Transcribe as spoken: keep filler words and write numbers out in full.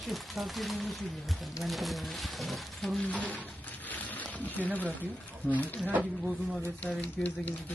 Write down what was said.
Şey, tavsiye edilmesi şey diyor zaten. Yani e, sorumluluğu iş yerine bırakıyor. Hı. Herhangi bir bozulma vesaire gözle gözükecek.